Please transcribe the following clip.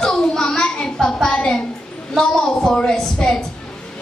Nɔto wi mama ɛn papa dɛn nɔmɔ wi fɔ rɛspɛkt.